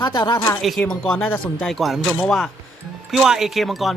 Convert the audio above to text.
ถ้าจะท่าทาง AK มังกรน่าจะสนใจกว่าท่านผู้ชมเพราะว่า พี่ว่า AK มังกร